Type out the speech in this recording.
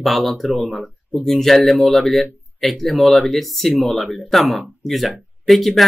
Bağlantılı olmalı. Bu güncelleme olabilir, ekleme olabilir, silme olabilir. Tamam, güzel. Peki ben